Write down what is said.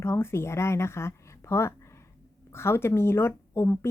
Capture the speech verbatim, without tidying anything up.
ท้องเสียได้นะคะ เพราะ เขาจะมีรสอมเป